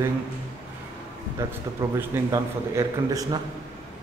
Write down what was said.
That's the provisioning done for the air conditioner.